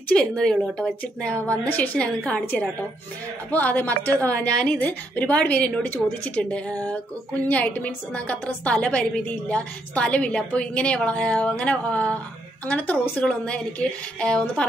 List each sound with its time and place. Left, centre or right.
0.1 s a woman's voice: centre
4.5 s a woman's voice: centre
4.7 s a woman's voice: left
13.2 s a woman's voice: centre